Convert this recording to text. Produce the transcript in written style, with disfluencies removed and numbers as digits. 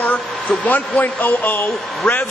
To 1.00 Rev.